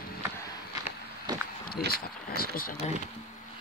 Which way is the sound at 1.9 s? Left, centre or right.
Left.